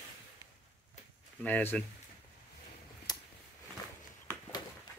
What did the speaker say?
Amazing.